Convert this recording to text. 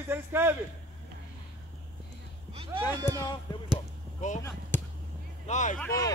There is Kevin. Send it now. There we go. Go. Nice, go.